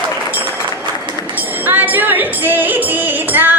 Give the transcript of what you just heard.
അരുൾ ചെയ്തിനാ.